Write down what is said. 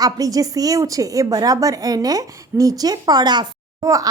આપણી જે સેવ છે એ બરાબર એને નીચે પડાશે. તો.